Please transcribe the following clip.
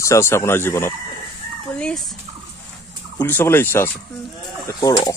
ইচ্ছা আছে আপোনাৰ জীৱনত? পুলিচ। পুলিচ হ'বলৈ ইচ্ছা আছে। ক'ৰ?